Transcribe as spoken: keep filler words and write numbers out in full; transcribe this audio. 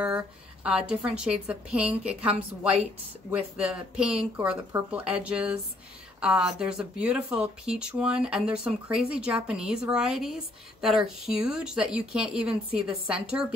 Uh, different shades of pink. It comes white with the pink or the purple edges. Uh, there's a beautiful peach one, and there's some crazy Japanese varieties that are huge that you can't even see the center.